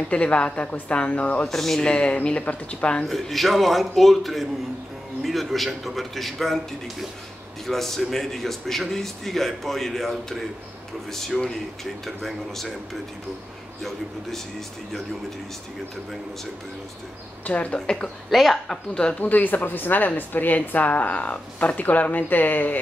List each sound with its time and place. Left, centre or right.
0.1 s a woman's voice: left
1.5 s a woman's voice: centre
1.9 s a woman's voice: left
3.1 s a man's voice: centre
17.5 s a woman's voice: left
17.7 s a woman's voice: centre
18.3 s a man's voice: centre
18.7 s a woman's voice: centre
19.1 s a woman's voice: left